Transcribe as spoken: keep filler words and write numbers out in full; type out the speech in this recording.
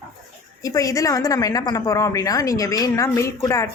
இப்போ இதில் வந்து நம்ம என்ன பண்ண போகிறோம் அப்படின்னா, நீங்கள் வேணும்னா மில்க் கூட ஆட்.